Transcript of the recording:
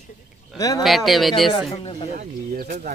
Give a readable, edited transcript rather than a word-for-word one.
পেটে বেঁধেছে।